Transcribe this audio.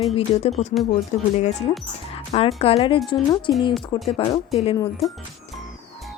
আমি ভিডিওতে প্রথমে বলতে ভুলে গেছিলাম। আর কালারের জন্য চিনি ইউজ করতে পারো তেলের মধ্যে।